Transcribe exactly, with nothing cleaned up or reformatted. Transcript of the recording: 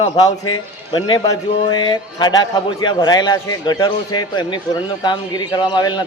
અભાવ છે. બંને બાજુએ ખાડા ખાબોચિયા ભરાયેલા છે, ગટરો છે, તો એમની પૂરણનું કામગીરી કરવામાં આવેલ નથી.